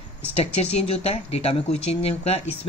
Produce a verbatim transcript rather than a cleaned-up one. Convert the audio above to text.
Structure change होता है, data में कोई चेंज नहीं होगा। इसमें।